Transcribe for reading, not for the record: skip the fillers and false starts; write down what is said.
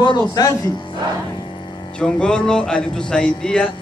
Chongolo safi. Chongolo alitusaidia.